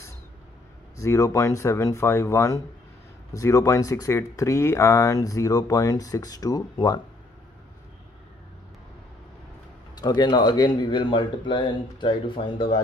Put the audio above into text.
0.751, 0.683 and 0.621. Okay, now again we will multiply and try to find the value.